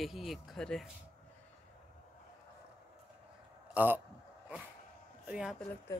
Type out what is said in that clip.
यही एक घर है। और यहाँ पे लगता है।